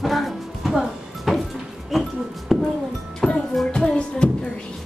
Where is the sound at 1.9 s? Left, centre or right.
Centre.